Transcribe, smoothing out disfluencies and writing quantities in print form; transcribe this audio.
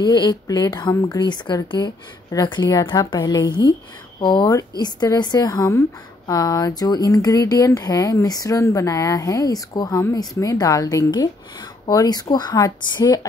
ये एक प्लेट हम ग्रीस करके रख लिया था पहले ही, और इस तरह से हम जो इंग्रेडिएंट है, मिश्रण बनाया है, इसको हम इसमें डाल देंगे और इसको हाथ से।